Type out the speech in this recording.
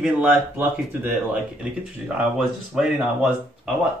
Even like blocking to the like electricity. I was just waiting. I